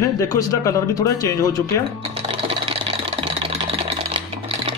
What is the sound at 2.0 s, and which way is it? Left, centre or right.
Sewing machine, right.